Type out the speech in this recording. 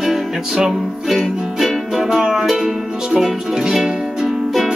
It's something that I'm supposed to be.